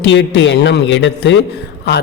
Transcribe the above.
108 எண்ணம் எடுத்து.